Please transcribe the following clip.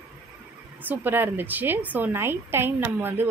சூப்பராக இருந்துச்சு. So night time நம்ம வந்து